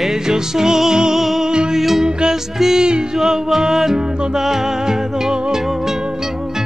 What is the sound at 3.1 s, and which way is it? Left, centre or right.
Music, centre.